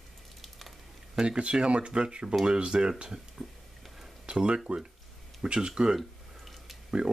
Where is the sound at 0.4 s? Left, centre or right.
Centre.